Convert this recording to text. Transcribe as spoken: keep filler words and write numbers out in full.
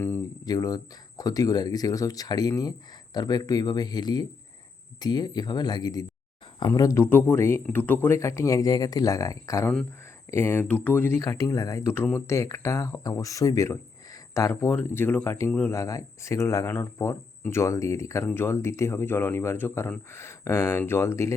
যেগুলো ক্ষতি করে আর কি, সেগুলো সব ছাড়িয়ে নিয়ে তারপর একটু এইভাবে হেলিয়ে দিয়ে এভাবে লাগিয়ে দিই। আমরা দুটো করে দুটো করে কাটিং এক জায়গাতে লাগাই, কারণ দুটো যদি কাটিং লাগাই দুটোর মধ্যে একটা অবশ্যই বেরোয়। তারপর যেগুলো কাটিংগুলো লাগাই সেগুলো লাগানোর পর জল দিয়ে দিই, কারণ জল দিতে হবে, জল অনিবার্য, কারণ জল দিলে।